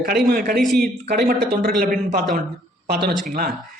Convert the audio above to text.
கடைசி கடைமட்ட தொண்டர்கள் அப்படின்னு பார்த்தோம்னு வச்சுக்கோங்களேன்.